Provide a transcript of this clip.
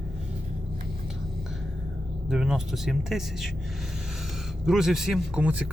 97 тисяч. Друзі, всім, кому цікаво.